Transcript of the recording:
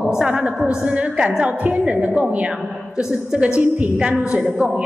菩萨他的布施呢，感召天人的供养，就是这个精品甘露水的供养。